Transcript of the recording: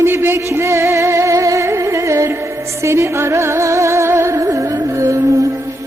Bekler, seni ararım.